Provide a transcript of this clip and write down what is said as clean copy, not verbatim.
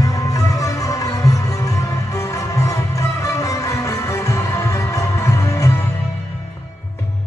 (no speech)